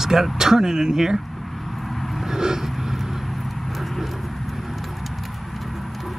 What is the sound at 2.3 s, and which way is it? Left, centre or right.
Vehicle, centre.